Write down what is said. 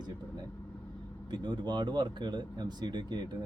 പരിചയപ്പെടുന്നത്. പിന്നെ ഒരുപാട് വർക്കുകൾ MCD ഒക്കെ ആയിട്ട്.